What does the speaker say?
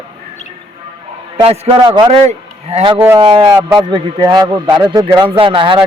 Touch করা ঘরে হ্যাঁ গো বাঁচবে কিতে, হ্যাঁ গো ধারে তো গ্রাম যায় না, হ্যাঁ।